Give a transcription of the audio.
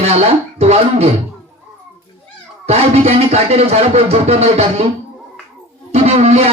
आला तो वाळून गेला. काय बी त्यांनी काटेरी झाडं झुडपामध्ये टाकली, ती बी उडली.